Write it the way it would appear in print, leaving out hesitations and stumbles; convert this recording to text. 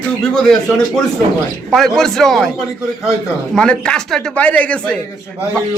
একটু বিপদে আছে, অনেক পরিশ্রম হয়। অনেক পরিশ্রম হয়। গরম পানি করে খাওয়াইতে হয়। মানে কাজটা একটু বাইরে গেছে। বাইরে গেছে ভাই।